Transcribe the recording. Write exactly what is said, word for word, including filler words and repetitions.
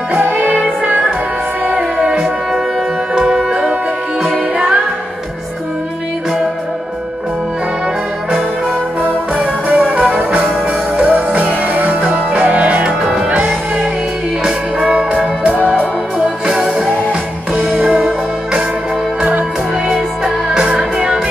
Puedes hacer lo que quieras conmigo. Yo siento que tú me querís como yo te quiero. Acuéstate a mí.